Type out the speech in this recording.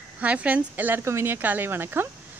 Hi friends, எல்லாருக்கும் இனிய காலை வணக்கம்.